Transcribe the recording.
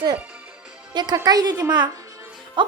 야, 가까이 대지 마.